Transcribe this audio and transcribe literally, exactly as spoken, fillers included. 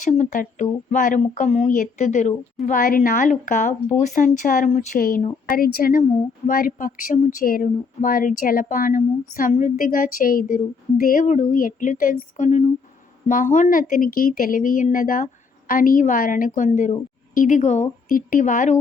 తట్టు వారి ముఖము ఎత్తుదురు. వారి నాలుక భూసంచారము చేయును. వారి జనము వారి పక్షము చేరును. వారు జలపానము సమృద్ధిగా చేయుదురు. దేవుడు ఎట్లు తెలుసుకొనును? మహోన్నతునికి తెలివియున్నదా అని వారనుకొందురు. ఇదిగో, ఇట్టివారు.